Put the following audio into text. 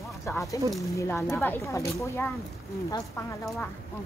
Sa atin, nilalakad ko Di ba isang pa din. liko yan? Tapos pangalawa.